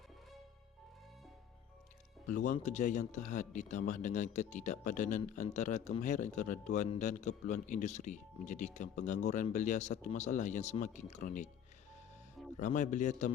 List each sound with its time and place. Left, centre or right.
2.2 s speech: left
12.5 s speech: left